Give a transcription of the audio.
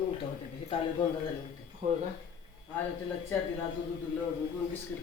उलट्या होत्या, इथं आले दोनदा झाले उलट्या. होय का? आले, तिला चहा दिला, दूध दिलं, दोन बिस्किट.